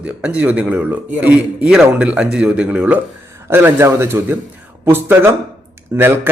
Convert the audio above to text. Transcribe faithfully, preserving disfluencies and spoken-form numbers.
അഞ്ച് ചോദ്യങ്ങളേ ഉള്ളൂ ഈ ഈ റൗണ്ടിൽ അഞ്ച് ചോദ്യങ്ങളേ ഉള്ളൂ. അതിൽ അഞ്ചാമത്തെ ചോദ്യം, പുസ്തകം നെൽക്ക.